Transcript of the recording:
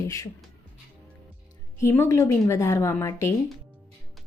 લેશું. હિમોગ્લોબિન વધારવા માટે.